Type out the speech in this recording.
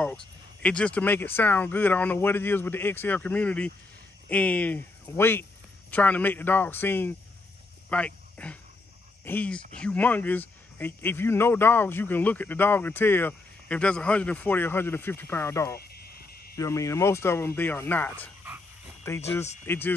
It's just to make it sound good. I don't know what it is with the XL community and weight, trying to make the dog seem like he's humongous. And if you know dogs, you can look at the dog and tell if there's a 140 or 150 pound dog. You know what I mean? And most of them, they are not. It just